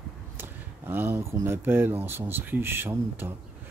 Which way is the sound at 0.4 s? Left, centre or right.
Right.